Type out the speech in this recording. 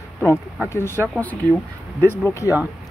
Pronto, aqui a gente já conseguiu desbloquear.